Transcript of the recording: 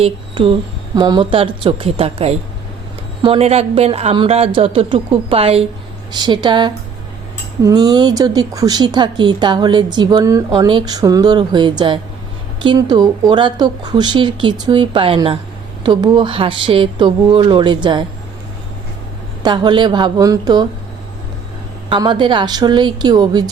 একটু মমতার চোখে তাকাই। মনে রাখবেন, আমরা যতটুকু পাই সেটা নিয়েই যদি খুশি থাকি তাহলে জীবন অনেক সুন্দর হয়ে যায়। কিন্তু ওরা তো খুশির কিছুই পায় না, তবুও হাসে, তবুও লড়ে যায়। তাহলে ভাবুন তো, আমাদের আসলেই কি অভিযোগ।